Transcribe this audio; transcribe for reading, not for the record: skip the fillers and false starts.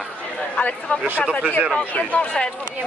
Ale chcę wam Jeszcze do pokazać fryzjera muszę iść. jedną rzecz, bo wiem,